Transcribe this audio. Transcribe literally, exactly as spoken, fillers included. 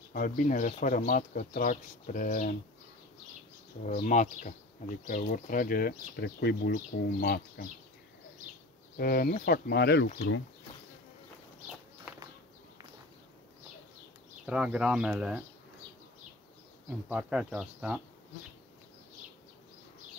Albinele fără matcă trag spre uh, matcă, adică vor trage spre cuibul cu matcă. Uh, nu fac mare lucru. Trag ramele în partea aceasta.